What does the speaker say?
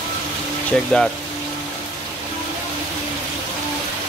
Check that.